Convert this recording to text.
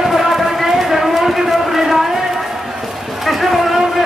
बना करके जगमोहन की तरफ ले जाए। कृष्ण बलराम के।